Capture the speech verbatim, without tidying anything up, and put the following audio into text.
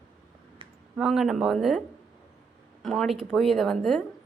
வாங்க நம்ம வந்து மாடிக்கு போய் இதை வந்து.